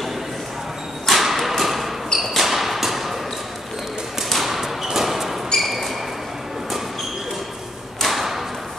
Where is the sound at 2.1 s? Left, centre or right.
Centre.